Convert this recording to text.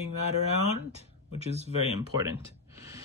That around, which is very important.